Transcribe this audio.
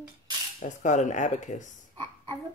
That's called an abacus.